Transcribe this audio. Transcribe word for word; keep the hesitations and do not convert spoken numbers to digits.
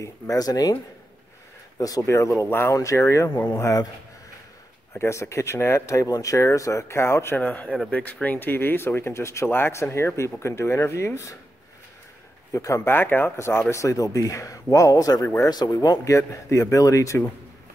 Mezzanine. This will be our little lounge area where we'll have, I guess, a kitchenette, table and chairs, a couch, and a, and a big screen T V, so we can just chillax in here. People can do interviews. You'll come back out 'cause obviously there'll be walls everywhere, so we won't get the ability to